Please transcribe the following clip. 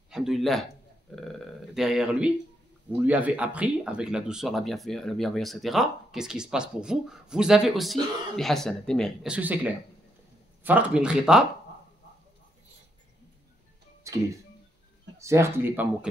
الحمد لله, derrière lui, vous lui avez appris avec la douceur, la bienveillance, etc. Qu'est-ce qui se passe pour vous? Vous avez aussi des حسنات, des mérites. Est-ce que c'est clair? فرق بين الخطاب تكليف. Certes, il n'est pas.